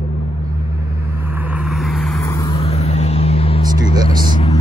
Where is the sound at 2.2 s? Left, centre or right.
Centre.